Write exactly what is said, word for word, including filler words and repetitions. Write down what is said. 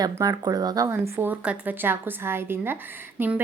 Rub ಮಾಡ್ಕೊಳ್ಳುವಾಗ ಒಂದು fork ಅಥವಾ ಚಾಕು ಸಹಾಯದಿಂದ ನಿಂಬೆ.